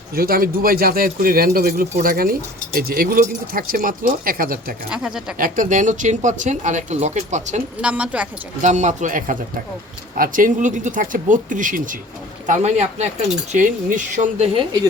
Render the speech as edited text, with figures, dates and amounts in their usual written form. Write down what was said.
যেহেতু আমি দুবাই যাতায়াত করি, র্যান্ডম এগুলো প্রোডাক্ট আনি। এই যে এগুলো কিন্তু থাকছে মাত্র 1000 টাকা। 1000 টাকা। একটা ন্যানো চেন পাচ্ছেন আর একটা লকেট পাচ্ছেন, দাম মাত্র 1000। দাম মাত্র 1000 টাকা। আর চেনগুলো কিন্তু থাকছে 32 ইঞ্চি, তার মানে আপনার একটা চেন নিঃসন্দেহে এই যে।